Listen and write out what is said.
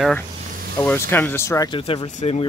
I was kind of distracted with everything. We